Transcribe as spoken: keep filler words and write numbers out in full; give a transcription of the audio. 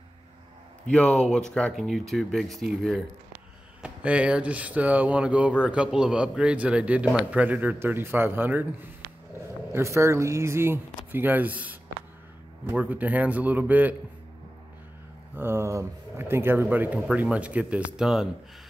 Yo, what's cracking YouTube? Big Steve here. Hey, I just uh, want to go over a couple of upgrades that I did to my Predator thirty-five hundred. They're fairly easy if you guys work with your hands a little bit. Um, I think everybody can pretty much get this done.